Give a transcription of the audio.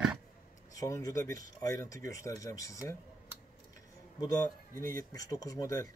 Sonuncuda bir ayrıntı göstereceğim size. Bu da yine 79 model.